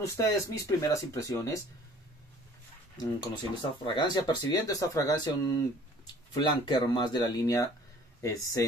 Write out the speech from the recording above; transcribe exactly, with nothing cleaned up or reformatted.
Ustedes mis primeras impresiones, conociendo esta fragancia, percibiendo esta fragancia, un flanker más de la línea.